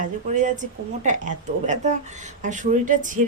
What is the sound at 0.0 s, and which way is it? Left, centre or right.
Speech, right.